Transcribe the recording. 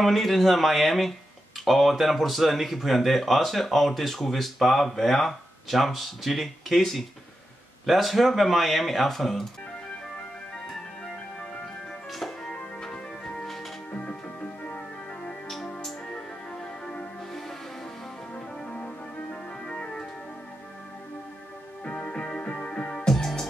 Nummer 9, den hedder Miami, og den er produceret af Nicky Poyandé også, og det skulle vist bare være Jams Gilly Casey. Lad os høre, hvad Miami er for noget.